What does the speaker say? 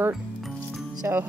So.